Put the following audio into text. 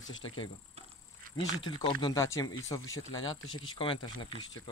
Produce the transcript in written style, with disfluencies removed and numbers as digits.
Coś takiego. Nie, że tylko oglądacie i są wyświetlenia, też jakiś komentarz napiszcie.